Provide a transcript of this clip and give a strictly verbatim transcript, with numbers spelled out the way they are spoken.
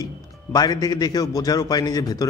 বাইরে থেকে দেখেও বোঝার উপায় নেই যে ভেতরে।